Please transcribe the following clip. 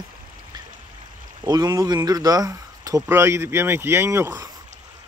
O gün bugündür daha toprağa gidip yemek yiyen yok.